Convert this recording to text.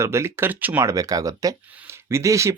ಸಂದರ್ಭದಲ್ಲಿ ಖರ್ಚು ಮಾಡಬೇಕಾಗುತ್ತೆ. ವಿದೇಶಿ.